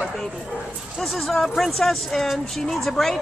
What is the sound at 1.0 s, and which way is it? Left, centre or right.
Speech, centre.